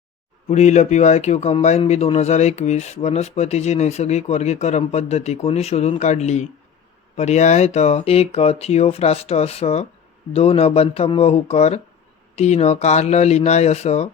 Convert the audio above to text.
पुढील PYQ combine बी 2021. वनस्पतीची नैसर्गिक वर्गीकरण पद्धती कोणी शोधून काढली? पर्याय आहेत: 1 थिओफ्रास्टस, 2 बंथम व हुकर, 3 कार्ल लिनायस.